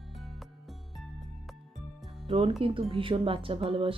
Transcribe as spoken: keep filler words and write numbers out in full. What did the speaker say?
দ্রোণ কিন্তু ভীষণ বাচ্চা ভালোবাসে।